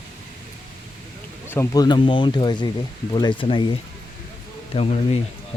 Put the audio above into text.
संपूर्ण मौन ठेवायचं इथे, बोलायचं नाही आहे. त्यामुळे मी.